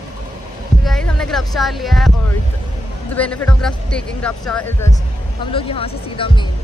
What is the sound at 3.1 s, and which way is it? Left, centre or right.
Speech, centre.